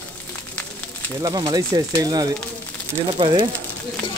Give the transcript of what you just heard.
எல்லாமே Malaysia style தான் அது. இது என்னப்பா இது?